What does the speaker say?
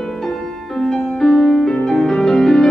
(no speech)